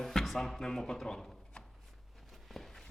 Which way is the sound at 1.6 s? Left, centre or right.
Centre.